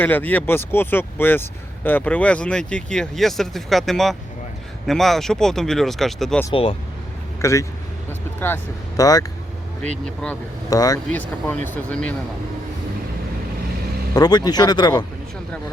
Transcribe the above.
Вигляд є без коцок, без привезений тільки. Є сертифікат, нема? Нема. Що по автомобілю розкажете? Два слова. Кажіть. Без підкрасів, рідні пробіг. Подвіска повністю замінена. Робити нічого не треба. Мотор, коробка, нічого не треба.